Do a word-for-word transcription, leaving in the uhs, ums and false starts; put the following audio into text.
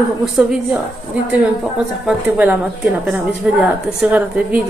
Con questo video ditemi un po' cosa fate voi la mattina appena vi svegliate, se guardate video.